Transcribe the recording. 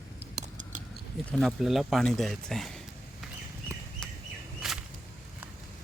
इथून आपल्याला पाणी द्यायचं आहे.